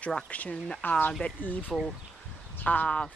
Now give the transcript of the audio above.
Destruction, that evil.